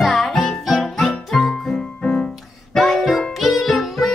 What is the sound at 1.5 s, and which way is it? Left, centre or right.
Music, centre.